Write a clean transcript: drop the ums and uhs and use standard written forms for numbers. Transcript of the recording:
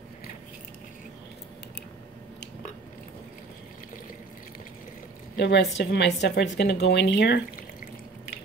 The rest of my stuff is going to go in here.